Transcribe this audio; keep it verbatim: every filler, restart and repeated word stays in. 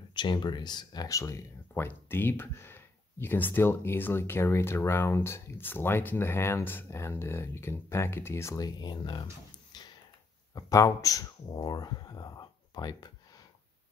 Chamber is actually quite deep. You can still easily carry it around. It's light in the hand, and uh, you can pack it easily in um, a pouch or a pipe.